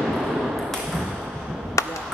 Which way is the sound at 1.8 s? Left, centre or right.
Left.